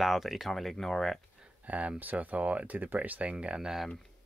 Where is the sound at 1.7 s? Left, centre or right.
Right.